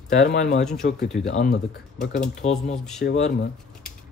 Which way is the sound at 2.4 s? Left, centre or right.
Left.